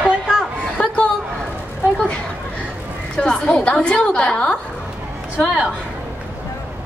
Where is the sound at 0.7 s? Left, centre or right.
Left.